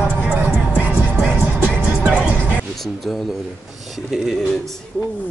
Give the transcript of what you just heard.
Wir sind da, Leute. Yes.